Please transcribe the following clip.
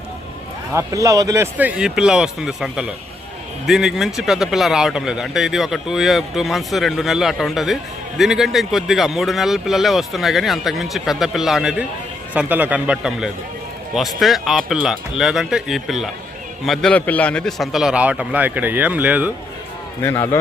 ఆ పిల్ల వదిలేస్తే ఈ పిల్ల వస్తుంది సంతలో. దీనికి మించి పెద్ద పిల్ల రావటం లేదు. అంటే ఇది ఒక 2 మంత్స్, 2 నెలలు అట్లా ఉంటుంది. దీనికంటే ఇంకొద్దిగా 3 నెలల పిల్లలే వస్తున్నాయి కానీ అంతకు మించి పెద్ద పిల్ల అనేది సంతలో కనబడటం లేదు. వస్తే ఆ పిల్ల, లేదంటే ఈ పిల్ల. మధ్యలో పిల్ల అనేది సంతలో రావటంలా. ఇక్కడ ఏం లేదు. నేను అలో.